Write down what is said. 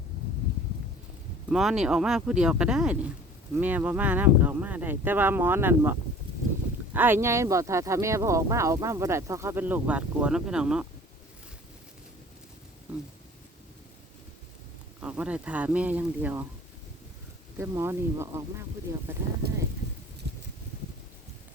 หมอนี่ออกมาผู้เดียวก็ได้เนี่ยแม่บ่มานำก็ออกมาได้ แต่ว่าหมอนั่นบ่ อ้ายใหญ่บ่ถ้าแม่บ่ออกมาออกมาบ่ได้เพราะเขาเป็นโรคหวาดกลัวเนาะพี่น้องเนาะ ออกมาได้ถ่าแม่อย่างเดียว แต่หมอนี่บ่ออกมาผู้เดียวก็ได้